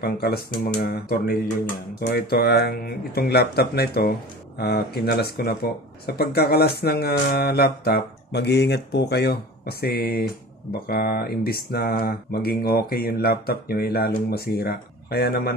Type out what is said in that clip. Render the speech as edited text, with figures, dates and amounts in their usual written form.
Pangkalas ng mga tornilyo niyan. So itong laptop na ito, kinalas ko na po. Sa pagkakalas ng laptop, mag-iingat po kayo kasi baka imbis na maging okay yung laptop nyo, ay lalong masira. Kaya naman